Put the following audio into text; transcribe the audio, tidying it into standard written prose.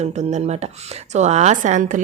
ఉంటుందన్నమాట. సో ఆ శాంతులు.